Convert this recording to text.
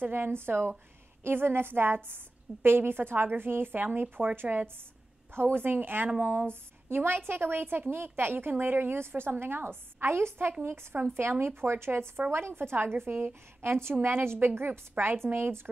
In. So even if that's baby photography, family portraits, posing animals, you might take away a technique that you can later use for something else. I use techniques from family portraits for wedding photography and to manage big groups, bridesmaids,